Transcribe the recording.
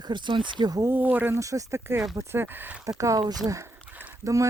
Херсонські гори, ну щось таке, бо це така вже до мене.